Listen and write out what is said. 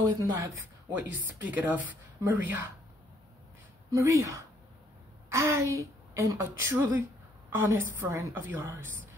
Knoweth not what you speaketh of, Maria. Maria, I am a truly honest friend of yours.